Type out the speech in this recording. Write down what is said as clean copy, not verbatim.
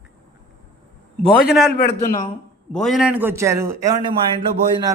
భోజనాలు పెడుతున్నాం, భోజనానికి వచ్చారు, ఏమండి మా ఇంట్లో భోజనాలు.